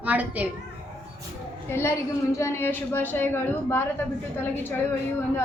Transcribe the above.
ಮಾಡುತ್ತೇವೆ. ಎಲ್ಲರಿಗೂ ಮುಂಜಾನೆಯ ಶುಭಾಶಯಗಳು. ಭಾರತ ಬಿಟ್ಟು ತೊಲಗಿ ಚಳುವಳಿಯು ಒಂದು.